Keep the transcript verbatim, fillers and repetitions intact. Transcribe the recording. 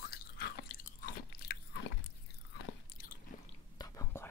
多分これ。